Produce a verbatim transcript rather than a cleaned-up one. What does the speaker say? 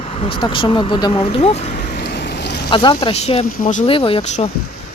Ось так що ми будемо вдвох. А завтра ще, можливо, якщо.